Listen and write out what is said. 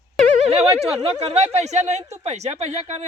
એટલે હવે ચોરલો કરવાય પૈસા નહીં, તું પૈસા પૈસા કરે.